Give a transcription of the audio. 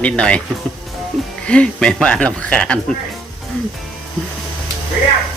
นิดหน่อย แม่บ้านรำคาญ